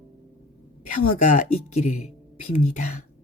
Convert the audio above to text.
평화가 있기를 빕니다.